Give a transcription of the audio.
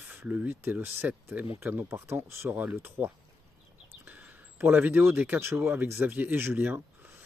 Le 8 et le 7. Et mon canon partant sera le 3. Pour la vidéo des 4 chevaux avec Xavier et Julien.